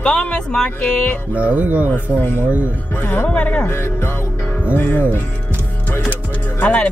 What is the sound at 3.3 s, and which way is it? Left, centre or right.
Speech, left.